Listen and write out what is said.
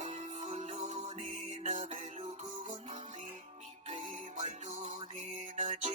నవ్వులోనే నా వెలుగు ఉంది, నీ ప్రేమలోనే నా.